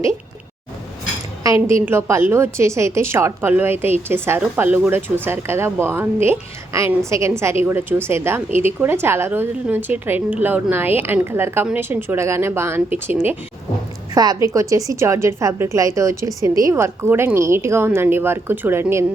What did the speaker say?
And దీంట్లో పళ్ళు వచ్చేసి అయితే షార్ట్ పళ్ళు అయితే ఇచ్చేసారు. పళ్ళు కూడా చూసారు కదా, బాగుంది. అండ్ సెకండ్ శారీ కూడా చూసేద్దాం. ఇది కూడా చాలా రోజుల నుంచి ట్రెండ్లో ఉన్నాయి. And colour combination చూడగానే బాగా అనిపించింది. ఫ్యాబ్రిక్ వచ్చేసి జార్జెట్ ఫ్యాబ్రిక్లో అయితే వచ్చేసింది. వర్క్ కూడా నీట్గా ఉందండి. వర్క్ చూడండి.